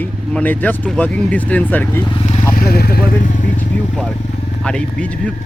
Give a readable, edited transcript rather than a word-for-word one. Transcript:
মানে just walking distance আর কি, আপনারা দেখতে পারবেন beach view park. আর এই বিচ ভিউ